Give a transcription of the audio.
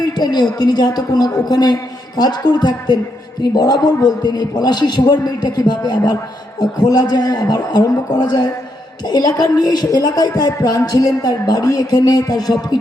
মিলটা নিয়েও তিনি যেহেতু কোনো ওখানে কাজ করে থাকতেন, তিনি বরাবর বলতেন এই পলাশী সুগার মিলটা কীভাবে আবার খোলা যায়, আবার আরম্ভ করা যায়। এলাকার নিয়ে, এলাকায় তার প্রাণ ছিলেন, তার বাড়ি এখানে, তার সব কিছু।